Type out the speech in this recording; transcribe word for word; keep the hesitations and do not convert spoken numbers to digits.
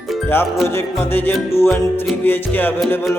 या प्रोजेक्टमध्ये जे two and three B H K available.